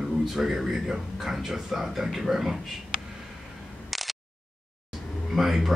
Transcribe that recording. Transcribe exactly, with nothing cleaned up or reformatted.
Roots Reggae Radio, Conscious Thought. Thank you very much. My